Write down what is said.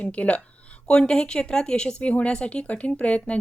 केलं. कोणत्याही क्षेत्रात यशस्वी होण्यासाठी कठीण प्रयत्नांची.